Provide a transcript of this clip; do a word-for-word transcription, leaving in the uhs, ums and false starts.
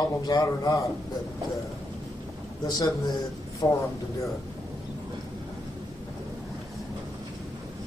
Problems out or not, but uh, this isn't the forum to do it.